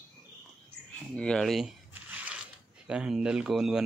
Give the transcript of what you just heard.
गाड़ी का हैंडल कौन बना।